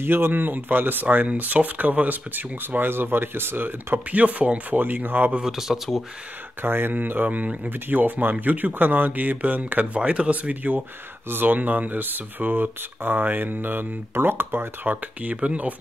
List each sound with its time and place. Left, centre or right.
0.0 s speech: right
5.4 s speech: centre
6.6 s speech: right
6.9 s speech: right
15.2 s speech: right